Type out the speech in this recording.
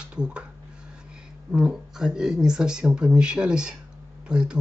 Штук. Ну, они не совсем помещались, поэтому.